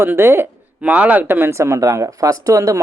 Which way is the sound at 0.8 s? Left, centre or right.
Centre.